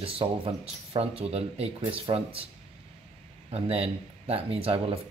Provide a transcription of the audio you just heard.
The solvent front or the aqueous front, and then that means I will have